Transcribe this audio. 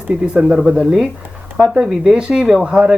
ಸ್ಥಿತಿ ಸಂದರ್ಭದಲ್ಲಿ ಆತ ವಿದೇಶಿ ವ್ಯವಹಾರ.